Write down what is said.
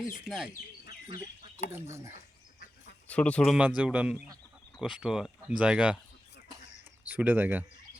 নাই, কিন্তু উঠান যায় না। ছোট ছোট মাছ যে উড়ান কষ্ট হয়, জায়গা ছুটে জায়গা।